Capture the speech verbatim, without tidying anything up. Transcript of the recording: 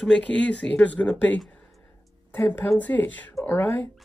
To make it easy, you're just gonna pay ten pounds each, all right?